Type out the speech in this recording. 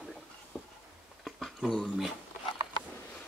Omi.